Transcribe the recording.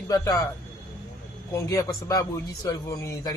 Hata kuongea kwa sababu jinsi walivyonidhalilisha.